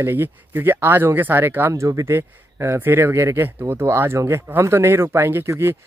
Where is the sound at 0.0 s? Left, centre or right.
Right.